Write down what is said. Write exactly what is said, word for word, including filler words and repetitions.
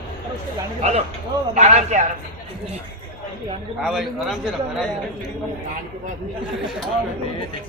Hello, आराम से, आराम से। हाँ भाई, आराम से रखो, आराम से।